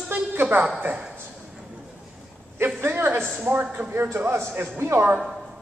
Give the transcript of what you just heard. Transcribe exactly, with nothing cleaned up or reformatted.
Think about that. If they're as smart compared to us as we are.